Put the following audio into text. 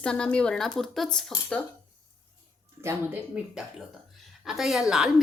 त्यांना मी वरणापुरतंच फक्त त्यामध्ये मीठ टाकलं होतं. आता या लाल.